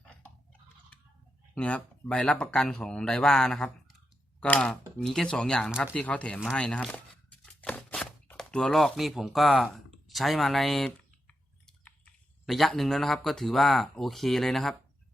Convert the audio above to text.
เนี่ยครับใบรับประกันของไดว่านะครับ ก็มีแค่2อย่างนะครับที่เขาแถมมาให้นะครับ ตัวลอกนี่ผมก็ใช้มาใน ระยะหนึ่งแล้วนะครับ ก็ถือว่าโอเคเลยนะครับ